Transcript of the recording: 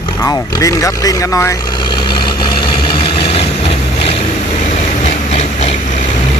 เอาดิ้นครับดิ้นกันหน่อย